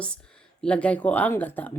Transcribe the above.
Lagay ko ang gata.